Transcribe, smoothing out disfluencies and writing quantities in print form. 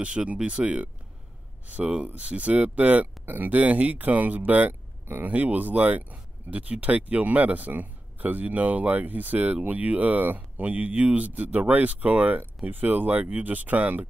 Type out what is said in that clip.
Shouldn't be said. So she said that, and then he comes back and he was like, did you take your medicine? Because, you know, like he said, when you use the race card, he feels like you're just trying to